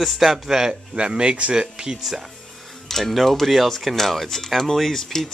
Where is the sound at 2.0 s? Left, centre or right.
Centre.